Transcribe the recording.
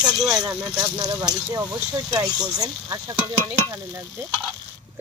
স্বাদু হয় রান্নাটা, আপনারা বাড়িতে অবশ্যই ট্রাই করবেন, আশা করি অনেক ভালো লাগবে।